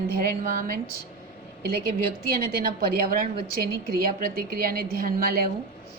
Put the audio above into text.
Their environment, એટલે કે વ્યક્તિ અને તેના પર્યાવરણ વચ્ચેની ક્રિયા પ્રતિક્રિયાને ધ્યાનમાં લેવું.